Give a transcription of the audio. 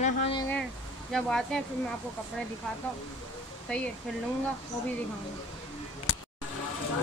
खाना खाने गए, जब आते हैं फिर मैं आपको कपड़े दिखाता हूँ, सही है, फिर लूँगा वो भी दिखाऊँगा।